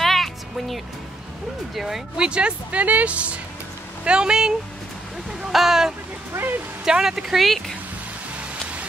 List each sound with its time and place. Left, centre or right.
0.0 s music: centre
1.8 s speech: centre
2.1 s speech: centre
6.3 s speech: right
6.8 s speech: centre